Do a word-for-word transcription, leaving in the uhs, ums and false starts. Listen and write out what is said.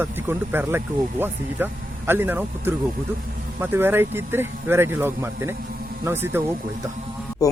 ಹತ್ತಿಕೊಂಡು ಪೆರ್ಲಕ್ಕೆ ಹೋಗುವ ಸೀದಾ. ಅಲ್ಲಿಂದ ನಾವು ಪುತ್ತೂರಿಗೆ ಹೋಗುದು. ಮತ್ತೆ ವೆರೈಟಿ ಇದ್ದರೆ ವೆರೈಟಿ ಲಾಗ್ ಮಾಡ್ತೇನೆ. ನಾವು ಸೀದಾ ಹೋಗುವ, ಆಯ್ತಾ?